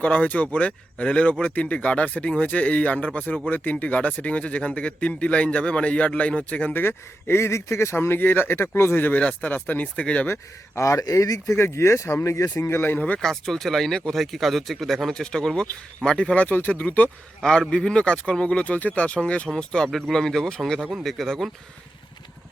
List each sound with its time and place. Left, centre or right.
0.0 s speech: left
6.7 s speech: left
9.9 s speech: left
10.8 s speech: left
12.6 s speech: left
13.2 s speech: centre; by 17.1 s left
17.7 s speech: centre
19.5 s speech: centre